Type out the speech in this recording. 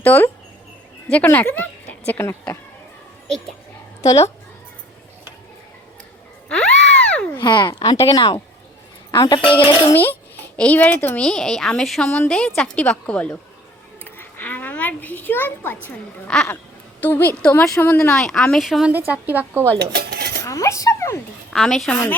তোল, যে কোনো একটা, যে কোনো একটা। এইটা। তোলো। হ্যাঁ, আমটাকে নাও। আমটা পেয়ে গেলে তুমি। এইবারে তুমি এই আমের সম্বন্ধে চারটি বাক্য বলো। আম আমার ভীষণ পছন্দ। তুমি তোমার সম্বন্ধে নয়, আমের সম্বন্ধে চারটি বাক্য বলো। আমার সম্বন্ধে? আমের সম্বন্ধে।